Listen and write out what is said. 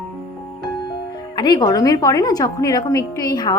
আর এই গরমের পরে না যখন এরকম একটু এই হাওয়া।